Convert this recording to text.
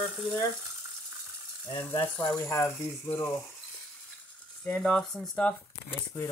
Through there. And that's why we have these little standoffs and stuff, basically.